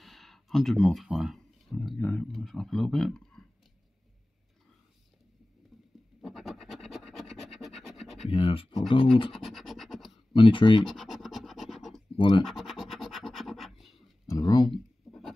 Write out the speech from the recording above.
100 multiplier. There we go, move up a little bit. We have pot of gold, money tree, wallet, and a roll.